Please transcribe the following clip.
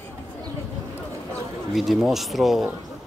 Vi dimostro.